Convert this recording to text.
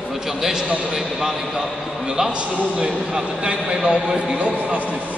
Omdat je aan deze kant alleen de baan in kan. In de laatste ronde gaat de tijd meelopen. Die loopt vanaf de